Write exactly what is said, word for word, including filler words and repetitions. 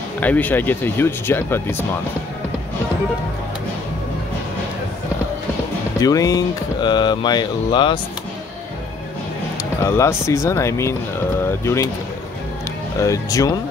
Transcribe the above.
I wish I get a huge jackpot this month. During uh, my last uh, last season, I mean uh, during uh, June.